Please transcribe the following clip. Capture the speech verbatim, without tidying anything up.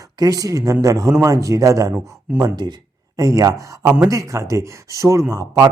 કેસરી નંદન હનુમાનજી દાદાનું મંદિર. અહીંયા આ મંદિર ખાતે સોળમા પાટ.